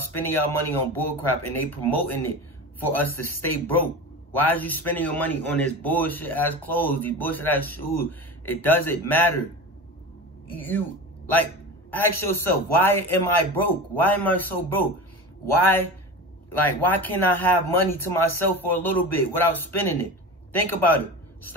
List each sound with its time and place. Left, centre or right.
0.2 s a man's voice: centre
11.9 s a man's voice: centre